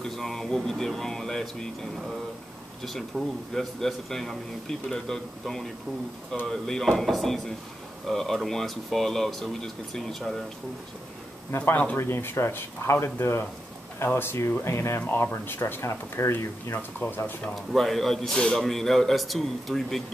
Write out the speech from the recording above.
On what we did wrong last week and just improve. That's the thing. I mean, people that don't improve late on in the season are the ones who fall off. So we just continue to try to improve. So. In that final three-game stretch, how did the LSU, A&M, Auburn stretch kind of prepare you, to close out strong? Right, like you said, I mean, that's 2, 3 big